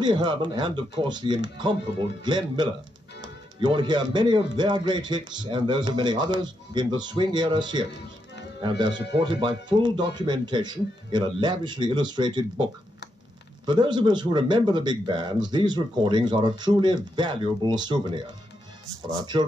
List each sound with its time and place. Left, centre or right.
0.0 s speech: centre
13.7 s speech: centre